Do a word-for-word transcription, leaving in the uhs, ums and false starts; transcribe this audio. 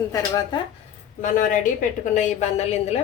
తర్వాత మనం రెడీ పెట్టుకున్న ఈ బన్నలు ఇందులో.